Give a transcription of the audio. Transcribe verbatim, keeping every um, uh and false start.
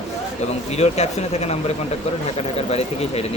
এবং ভিডিওর ক্যাপশনে থাকা নাম্বারে কন্ট্যাক্ট করে ঢাকা, ঢাকার বাইরে থেকেই শাড়িটা।